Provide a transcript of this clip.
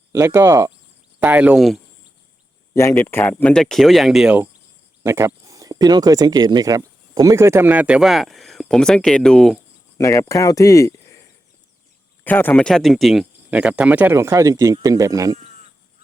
แล้วก็ตายลง อย่างเด็ดขาด มันจะเขียวอย่างเดียว นะครับ พี่น้องเคยสังเกตไหมครับ ผมไม่เคยทำนาแต่ว่าผมสังเกตดูนะครับ ข้าวที่ ข้าวธรรมชาติจริง ๆ นะครับ ธรรมชาติของข้าวจริง ๆ เป็นแบบนั้น